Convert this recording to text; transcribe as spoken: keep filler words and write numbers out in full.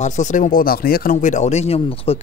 បាទសួស្តីបងប្អូនទាំងអស់គ្នាក្នុងវីដេអូនេះខ្ញុំនឹងធ្វើ។